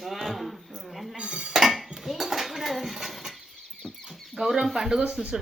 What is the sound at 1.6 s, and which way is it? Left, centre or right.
Dishes, centre.